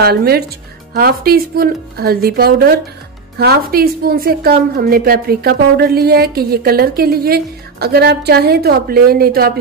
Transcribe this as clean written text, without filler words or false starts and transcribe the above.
लाल मिर्च, half tea spoon हल्दी powder, half teaspoon से कम हमने पेपरिका पाउडर लिया है कि ये कलर के लिए, अगर आप चाहें तो आप लें, नहीं तो आप।